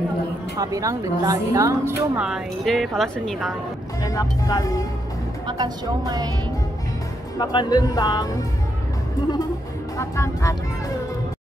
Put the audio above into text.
밥이랑 rendang이랑 siomai를 받았습니다. Enak sekali. Makan siomay. Makan rendang. Makan katsu.